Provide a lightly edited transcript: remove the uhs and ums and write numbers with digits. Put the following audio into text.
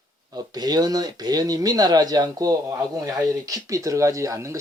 배연이 민활하지 않고 아궁의 하열이 깊이 들어가지 않는.